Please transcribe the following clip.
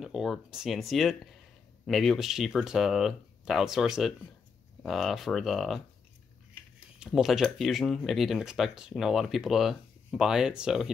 Or CNC it. Maybe it was cheaper to outsource it for the Multijet Fusion. Maybe he didn't expect, you know, a lot of people to buy it, so he